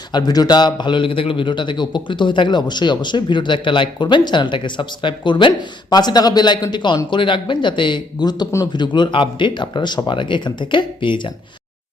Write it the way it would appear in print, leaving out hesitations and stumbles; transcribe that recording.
আর ভিডিওটা ভালো লেগে থাকলে, ভিডিওটা থেকে উপকৃত হয়ে থাকলে অবশ্যই অবশ্যই ভিডিওটা একটা লাইক করবেন, চ্যানেলটাকে সাবস্ক্রাইব করবেন, পাশে থাকা বেল আইকনটিকে অন করে রাখবেন, যাতে গুরুত্বপূর্ণ ভিডিওগুলোর আপডেট আপনারা সবার আগে এখান থেকে পেয়ে যান।